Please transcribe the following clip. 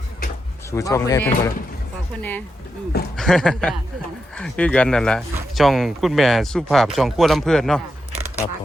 สู่ช่องใหญ่เพิ่นบ่ได้ บอกคนแน่ คือกัน คือกันนั่นแหละช่องคุณแม่สุภาพช่องครัวลำเพื่อนเนาะครับผ